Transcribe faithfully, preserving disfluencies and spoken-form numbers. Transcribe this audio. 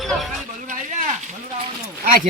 ખાલી બલૂન આવી ગયા, બલૂન આવવાનો. આ.